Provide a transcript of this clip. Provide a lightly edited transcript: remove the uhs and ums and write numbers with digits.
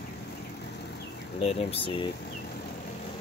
Let him see it.